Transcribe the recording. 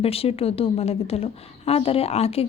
Bedsheet ಹೊದ್ದು ಮಲಗಿದಳು. ಆದರೆ ಆಕೆಗೆ.